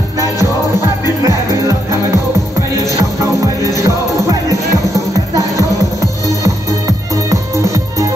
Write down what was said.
That Joe, I've been married a long time ago. Where did you come from? Where did you go? Where did you come from, Cotton Eye Joe?